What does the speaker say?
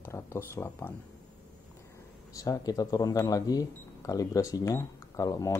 408. Bisa kita turunkan lagi kalibrasinya. Kalau mau